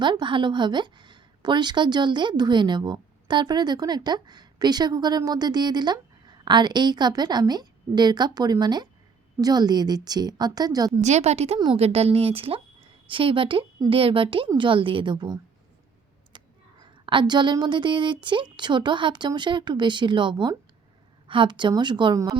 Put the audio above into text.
এবার ভালোভাবে পরিষ্কার জল দিয়ে ধুয়ে নেব। তারপরে দেখুন একটা প্রেশার কুকারের মধ্যে দিয়ে দিলাম। আর এই কাপের আমি 1.5 কাপ পরিমাণে জল দিয়ে দিচ্ছি, অর্থাৎ যে বাটিতে মুগের ডাল নিয়েছিলাম সেই বাটির 1.5 বাটি জল দিয়ে দেবো। আর জলের মধ্যে দিয়ে দিচ্ছি ছোট হাফ চামচের একটু বেশি লবণ, হাফ চামচ গরম।